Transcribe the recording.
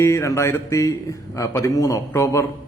2013 October